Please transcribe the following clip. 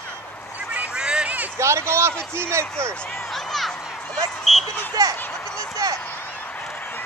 It's got to go off a teammate first. Alexis, look at Lizette. Look at Lizette.